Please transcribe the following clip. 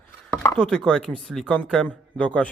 Tu tylko jakimś silikonkiem dookoła.